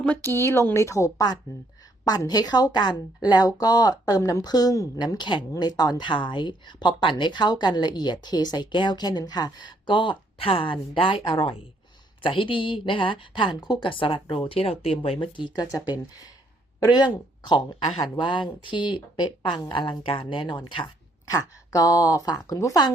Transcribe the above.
เมื่อกี้ลงในโถปั่น ปั่นให้เข้ากัน แล้วก็เติมน้ำผึ้งน้ำแข็งในตอนท้าย พอปั่นให้เข้ากันละเอียดเทใส่แก้วแค่นั้นค่ะ ก็ทานได้อร่อย จะให้ดีนะคะ ทานคู่กับสลัดโรที่เราเตรียมไว้เมื่อกี้ก็จะเป็น เรื่องของอาหารว่างที่เป๊ะปังอลังการแน่นอนค่ะ ค่ะ ก็ฝากคุณผู้ฟัง